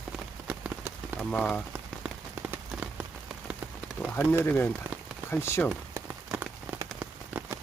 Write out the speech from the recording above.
아마 또 한여름엔 칼슘.